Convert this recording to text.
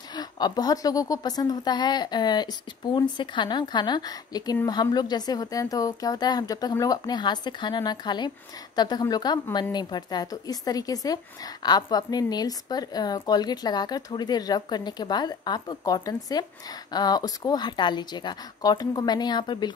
और बहुत लोगों को पसंद होता है स्पून से खाना खाना, लेकिन हम लोग जैसे होते हैं तो क्या होता है, हम जब तक हम लोग अपने हाथ से खाना ना खा लें तब तक हम लोग का मन नहीं भरता है। तो इस तरीके से आप अपने नेल्स पर कोलगेट लगाकर थोड़ी देर रब करने के बाद आप कॉटन से उसको हटा लीजिएगा। कॉटन को मैंने यहाँ पर बिल्कुल